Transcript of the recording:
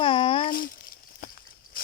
หวาน